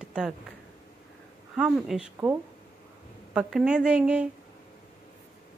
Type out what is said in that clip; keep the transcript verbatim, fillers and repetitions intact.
तक हम इसको पकने देंगे।